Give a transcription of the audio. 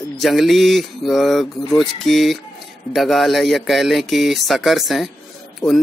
जंगली रोज की डगाल है या कह लें कि सकर्स हैं, उन।